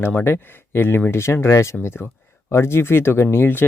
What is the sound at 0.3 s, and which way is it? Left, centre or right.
Speech, left.